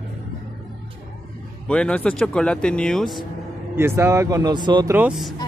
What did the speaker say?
Bueno, esto es Chocolate News y estaba con nosotros.